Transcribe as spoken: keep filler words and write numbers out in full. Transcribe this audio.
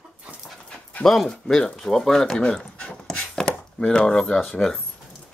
Vamos, mira, se va a poner aquí, mira. Mira ahora lo que hace, mira.